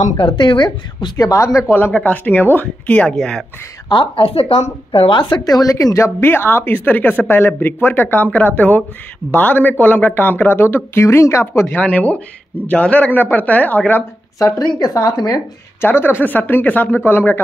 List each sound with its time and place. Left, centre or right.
0.2 s a woman's voice: left
1.1 s speech: left
1.7 s speech: left
3.1 s speech: centre
5.1 s speech: left
6.2 s speech: left
11.7 s speech: left
14.6 s speech: left
15.1 s speech: left
15.8 s speech: left